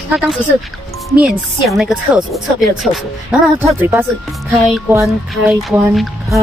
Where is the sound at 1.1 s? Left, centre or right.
Centre.